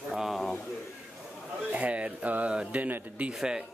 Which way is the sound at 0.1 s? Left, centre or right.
Centre.